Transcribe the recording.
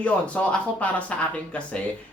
Yon. So ako para sa akin kasi,